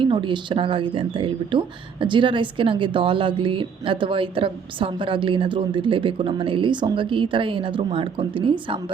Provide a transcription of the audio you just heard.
ನೋಡಿ ಎಷ್ಟು ಚೆನ್ನಾಗಾಗಿದೆ ಅಂತ ಹೇಳ್ಬಿಟ್ಟು. ಜೀರಾ ರೈಸ್ಗೆ ನನಗೆ ದಾಲ್ ಆಗಲಿ ಅಥವಾ ಈ ಥರ ಸಾಂಬಾರಾಗಲಿ ಏನಾದರೂ ಒಂದು ಇರಲೇಬೇಕು ನಮ್ಮ ಮನೆಯಲ್ಲಿ. ಸೊ ಹಂಗಾಗಿ ಈ ಥರ ಏನಾದರೂ ಮಾಡ್ಕೊತೀನಿ ಸಾಂಬಾರು.